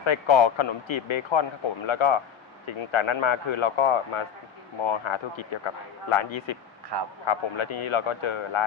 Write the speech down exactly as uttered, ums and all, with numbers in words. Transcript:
ไส้กรอกขนมจีบเบคอนครับผมแล้วก็จึงจากนั้นมาคือเราก็มามองหาธุรกิจเกี่ยวกับร้าน ยี่สิบ ครับ ครับผมแล้วทีนี้เราก็เจอร้าน